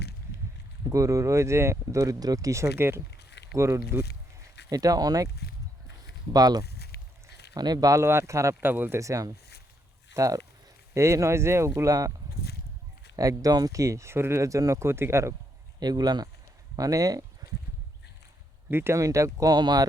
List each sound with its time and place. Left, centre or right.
0.9 s speech: right
4.7 s speech: right
6.3 s speech: right
8.0 s speech: right
8.6 s speech: right
9.0 s speech: right
11.7 s speech: right
13.1 s speech: right
15.8 s speech: right
18.7 s speech: right
18.9 s speech: right
19.5 s speech: right